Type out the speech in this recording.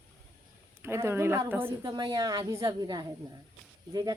এই ধরনের লাগতাছে। হরি তো মাইয়া আবি যাবি রাহে না যেটা।